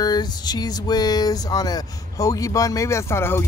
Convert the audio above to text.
Cheez Whiz on a hoagie bun. Maybe that's not a hoagie.